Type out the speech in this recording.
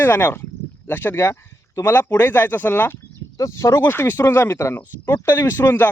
जाण्यावर लक्षात घ्या, तुम्हाला पुढे जायचं असेल ना तर सर्व गोष्टी विसरून जा मित्रांनो, टोटली विसरून जा.